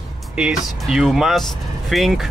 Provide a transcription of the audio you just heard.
Is you must think.